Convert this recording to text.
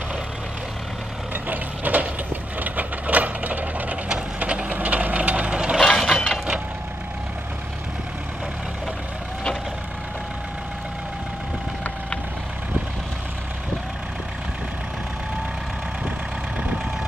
(no speech)